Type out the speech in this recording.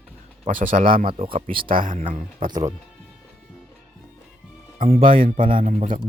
Pasasalamat o kapistahan ng patron. Ang bayan pala ng Bagac.